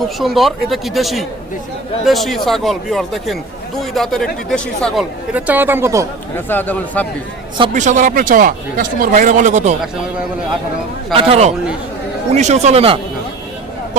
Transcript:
খুব সুন্দর। এটা কি দেশি? দেশি ছাগল। ভিউয়ার্স দেখেন, দুই দাঁতের একটি দেশি ছাগল। এটা চাওয়া দাম কত? এটা চাওয়া দাম হলো 26। 26,000 আপনার চাওয়া। কাস্টমার ভাইরা বলে কত? কাস্টমার ভাই বলে 18। 18। 19। 19-এও চলে না।